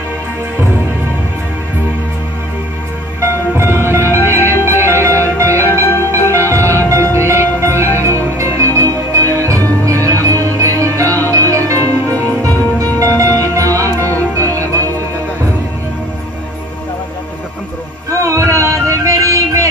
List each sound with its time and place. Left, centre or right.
3.2 s music: right
18.2 s music: right